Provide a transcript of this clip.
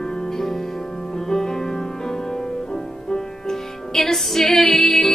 In a city.